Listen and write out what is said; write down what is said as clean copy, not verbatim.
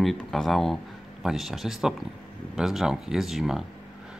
Mi pokazało 26 stopni. Bez grzałki, jest zima.